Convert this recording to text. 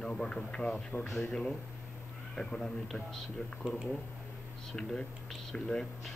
বাটনটা আপলোড হয়ে গেল। এখন আমি এটাকে সিলেক্ট করব, সিলেক্ট সিলেক্ট।